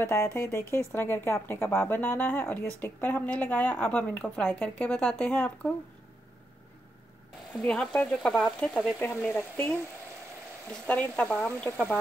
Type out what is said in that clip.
बताया था। ये देखिए इस तरह करके आपने कबाब बनाना है और ये स्टिक पर हमने लगाया। अब हम इनको फ्राई करके बताते हैं आपको। अब यहाँ पर जो कबाब थे तवे पे हमने रख दिए। इस तरह तमाम जो कबाब।